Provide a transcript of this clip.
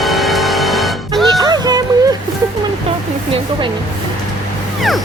อันนี้อ้าวแค่มือ มันเลี้ยงตัวไปอย่างนี้